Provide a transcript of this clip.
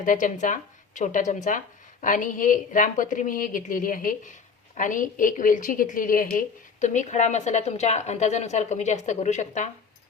अर्धा चमचा, छोटा चमचा. आणि हे रामपत्री मी हे घेतलेली आहे आणि एक वेलची घेतलेली आहे. तुम्ही खडा मसाला तुमच्या अंदाजानुसार कमी जास्त करू शकता.